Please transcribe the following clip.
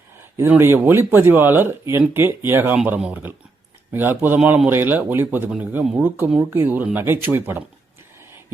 இதனுடைய ஒளிப்பதிவாளர் NK Ekambaram அவர்கள் மிக அற்புதமான முறையில் ஒளிப்பதிவு பண்ணிருக்காங்க. முழுக்க முழுக்க இது ஒரு நகைச்சுவை படம்.